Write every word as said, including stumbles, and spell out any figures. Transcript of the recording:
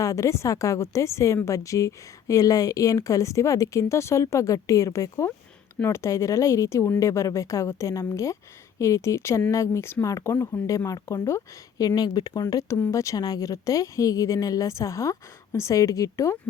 ಆದರೆ ಸಾಕಾಗುತ್ತೆ. ಸೇಮ್ ಬಜ್ಜಿ ಎಲ್ಲ ಏನು ಕಲಿಸ್ತೀವೋ ಅದಕ್ಕಿಂತ ಸ್ವಲ್ಪ ಗಟ್ಟಿ ಇರಬೇಕು. ನೋಡ್ತಾ ಇದ್ದೀರಲ್ಲ, ಈ ರೀತಿ ಉಂಡೆ ಬರಬೇಕಾಗುತ್ತೆ ನಮಗೆ. ಈ ರೀತಿ ಚೆನ್ನಾಗಿ ಮಿಕ್ಸ್ ಮಾಡ್ಕೊಂಡು ಉಂಡೆ ಮಾಡಿಕೊಂಡು ಎಣ್ಣೆಗೆ ಬಿಟ್ಕೊಂಡ್ರೆ ತುಂಬ ಚೆನ್ನಾಗಿರುತ್ತೆ. ಹೀಗೆ ಇದನ್ನೆಲ್ಲ ಸಹ ಒಂದು ಸೈಡ್ಗಿಟ್ಟು.